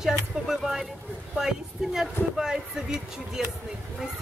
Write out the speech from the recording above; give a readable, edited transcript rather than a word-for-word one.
Сейчас побывали. Поистине открывается вид чудесный на.